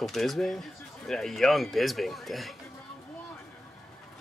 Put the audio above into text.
Bisping? Yeah, young Bisping. Dang.